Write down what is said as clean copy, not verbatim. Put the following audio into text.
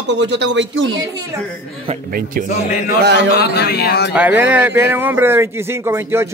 Pues yo tengo 21. 21. Ahí viene un hombre de 25, 28.